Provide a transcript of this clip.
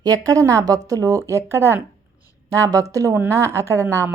ఎక్కడ నా భక్తులు ఉన్నా అక్కడ నా.